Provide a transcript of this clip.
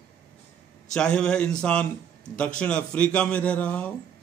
चाहे वह इंसान दक्षिण अफ्रीका में रह रहा हो।